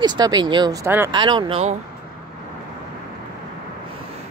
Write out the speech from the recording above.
It's still being used. I don't know.